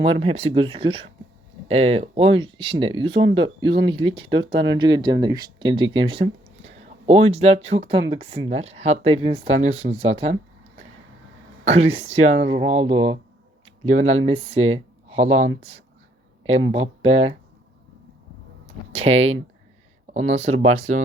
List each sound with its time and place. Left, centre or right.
0.0 s speech: right
11.6 s speech: right
16.7 s speech: right
18.9 s speech: right